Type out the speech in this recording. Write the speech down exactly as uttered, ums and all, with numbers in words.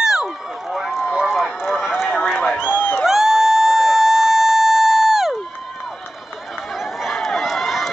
For the boys four by four hundred meter relay. This is the final race of the day.